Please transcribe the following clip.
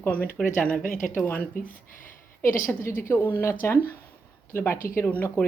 Comment করে জানাবেন। এটা একটা ওয়ান পিস। এটার সাথে যদি কেউ ওড়না চান তাহলে বাটিকের ওড়না করে।